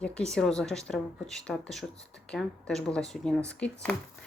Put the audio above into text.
Якийсь розіграш, треба почитати, що це таке. Теж була сьогодні на скидці.